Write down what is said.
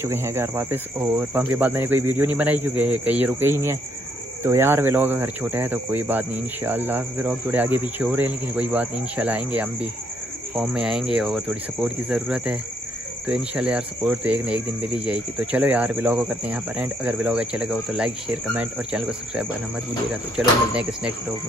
चुके हैं घर वापस और पंप के बाद मैंने कोई वीडियो नहीं बनाई क्योंकि कहीं रुके ही नहीं है। तो यार व्लॉग अगर छोटा है तो कोई बात नहीं, इंशाअल्लाह व्लॉग थोड़े आगे पीछे हो रहे हैं लेकिन कोई बात नहीं, इंशाअल्लाह आएंगे, हम भी फॉर्म में आएंगे और थोड़ी सपोर्ट की ज़रूरत है तो इंशाअल्लाह यार सपोर्ट तो एक न एक दिन मिल ही जाएगी। तो चलो यार व्लॉग को करते हैं यहाँ पर एंड। अगर व्लॉग अच्छा लगा हो तो like share comment और चैनल को सब्सक्राइब करना मत भूलिएगा। तो चलो मिलते हैं किस नेक्स्ट व्लॉग में।